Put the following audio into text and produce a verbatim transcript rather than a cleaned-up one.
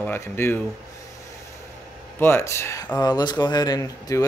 What I can do. But uh, let's go ahead and do it.